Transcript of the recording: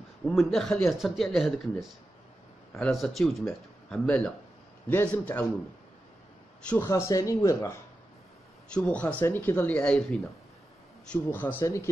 ومنا خليها تصدي على هذوك الناس، على زطشي وجماعته. عماله لازم تعاونونا. شو خاصاني وين راح؟ شوفوا خاصاني كي ظل يعاير فينا، شوفوا خاصاني كي.